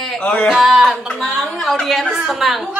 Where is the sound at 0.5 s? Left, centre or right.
Centre.